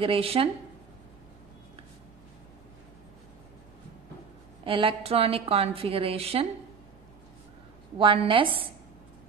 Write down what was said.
Electronic configuration 1s.